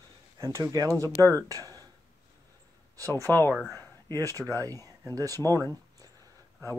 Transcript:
And 2 gallons of dirt so far yesterday and this morning. I